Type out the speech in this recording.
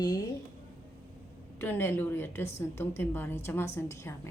တွန့်တဲ့လူတွေအတွက်ဆိုသုံးသင့်ပါတယ်။ကျမဆိုဒီဟာပဲ။